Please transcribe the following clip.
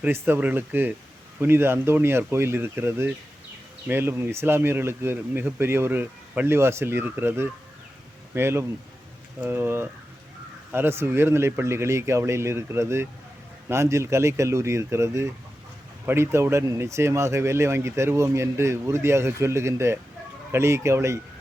கிறிஸ்தவர்களுக்கு புனித அந்தோணியார் கோயில் இருக்கிறது. மேலும் இஸ்லாமியர்களுக்கு மிகப்பெரிய ஒரு பள்ளிவாசல் இருக்கிறது. மேலும் அரசு உயர்நிலைப்பள்ளி களியக்காவிளையில் இருக்கிறது. நாஞ்சில் கலைக்கல்லூரி இருக்கிறது. படித்தவுடன் நிச்சயமாக வேலை வாங்கி தருவோம் என்று உறுதியாக சொல்லுகின்ற களியக்காவிளை.